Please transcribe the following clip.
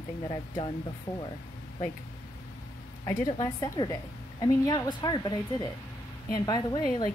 That I've done before. Like, I did it last Saturday. I mean, yeah, it was hard, but I did it. And by the way, like,